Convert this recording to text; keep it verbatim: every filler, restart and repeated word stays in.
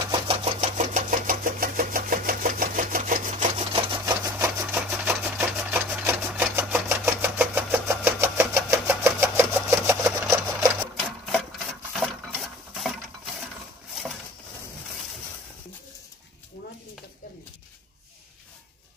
(no speech)